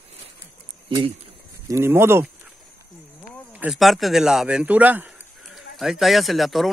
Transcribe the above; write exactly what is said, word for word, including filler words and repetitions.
Y, y ni modo. Es parte de la aventura. Ahí está, ya se le atoró.